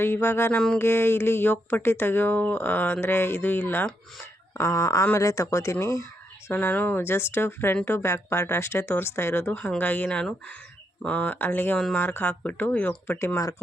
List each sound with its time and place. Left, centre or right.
0.0 s speech: left
4.5 s speech: left
6.5 s speech: left
9.7 s speech: left
13.1 s speech: left